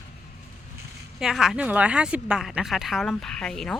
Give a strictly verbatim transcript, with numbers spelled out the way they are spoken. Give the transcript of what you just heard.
เนี่ยค่ะหนึ่งร้อยห้าสิบบาทนะคะ เท้าลำไพเนาะ